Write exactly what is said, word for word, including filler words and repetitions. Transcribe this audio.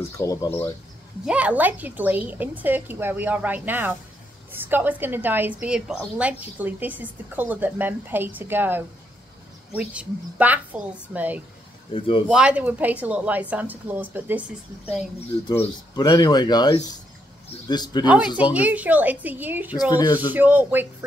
Colour, by the way. Yeah, allegedly, in Turkey where we are right now, Scott was going to dye his beard, but allegedly this is the colour that men pay to go, which baffles me. It does. Why they would pay to look like Santa Claus, but this is the thing. It does. But anyway, guys, this video is as Oh, it's a long as usual, it's a usual video is a- short wick.